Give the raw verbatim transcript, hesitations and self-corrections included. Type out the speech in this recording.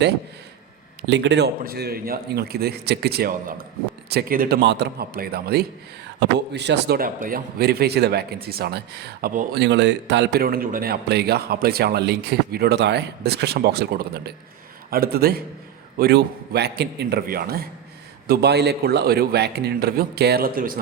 LinkedIn open ചെയ്ത് കഴിഞ്ഞാൽ നിങ്ങൾക്കിത് ചെക്ക് ചെയ്യാവുന്നതാണ്. ചെക്ക് ചെയ്തിട്ട് മാത്രം അപ്ലൈ ചെയ്താൽ മതി. അപ്പോൾ വിശ്വാസത്തോടെ അപ്ലൈ ചെയ്യാം. വെരിഫൈ ചെയ്ത വാക്കൻസീസ് ആണ്. അപ്പോൾ നിങ്ങൾ താല്പര്യമുണ്ടെങ്കിൽ ഉടനെ അപ്ലൈ ചെയ്യുക. അപ്ലൈ ചെയ്യാനുള്ള ലിങ്ക് വീഡിയോയുടെ താഴെ ഡിസ്ക്രിപ്ഷൻ ബോക്സിൽ കൊടുക്കുന്നുണ്ട്. അടുത്തത് ഒരു വാക്കിൻ ഇന്റർവ്യൂ ആണ്. ദുബായിലേക്കുള്ള ഒരു വാക്കിൻ ഇന്റർവ്യൂ കേരളത്തിൽ വെച്ച്.